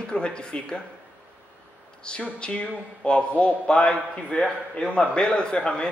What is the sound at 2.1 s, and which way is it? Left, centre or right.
A man's voice, left.